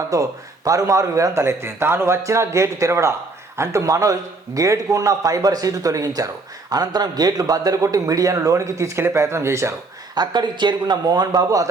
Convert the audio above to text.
పలుమారు వివాదం తలెత్తింది. తాను వచ్చిన గేటు తెరవడా అంటూ మనోజ్ గేటుకు ఉన్న ఫైబర్ షీటు తొలగించారు. అనంతరం గేట్లు బద్దలు కొట్టి మీడియాను లోనికి తీసుకెళ్లే ప్రయత్నం చేశారు. అక్కడికి చేరుకున్న మోహన్ బాబు.